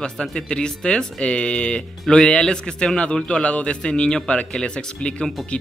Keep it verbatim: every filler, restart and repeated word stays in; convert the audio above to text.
Bastante tristes. Eh, lo ideal es que esté un adulto al lado de este niño para que les explique un poquito.